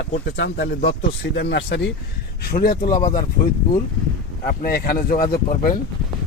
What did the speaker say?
করতে চান তাহলে দত্ত সিডার নার্সারি, শরীয়তুল্লাহ বাজার, ফরিদপুর, আপনি এখানে যোগাযোগ করবেন।